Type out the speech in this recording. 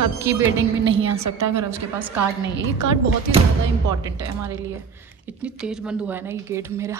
आपकी बिल्डिंग में नहीं आ सकता अगर उसके पास कार्ड नहीं है। ये कार्ड बहुत ही ज़्यादा इंपॉर्टेंट है हमारे लिए। इतनी तेज़ बंद हुआ है ना ये गेट, मेरे।